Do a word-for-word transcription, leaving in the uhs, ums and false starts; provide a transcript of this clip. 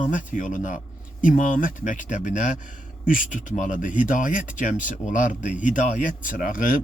İmamət yoluna, imamət məktəbinə üz tutmalıdır. Hidayət gəmisi olardı, hidayət çırağı.